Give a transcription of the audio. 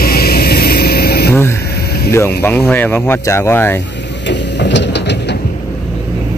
Đường vắng hoe vắng hoắt chả có ai.